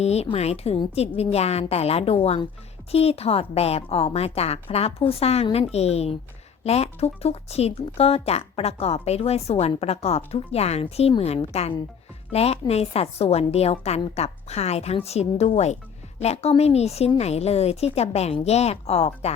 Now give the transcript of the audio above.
นี้หมายถึงจิตวิญญาณแต่ละดวงที่ถอดแบบออกมาจากพระผู้สร้างนั่นเอง และทุกๆชิ้นก็จะประกอบไปด้วยส่วนประกอบทุกอย่างที่เหมือนกัน และในสัดส่วนเดียวกันกับพายทั้งชิ้นด้วย และก็ไม่มีชิ้นไหนเลยที่จะแบ่งแยกออกจาก